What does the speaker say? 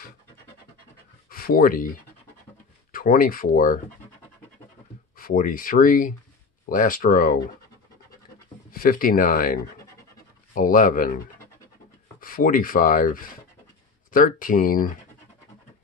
40, 24, 43, last row, 59, 11, 45, 13,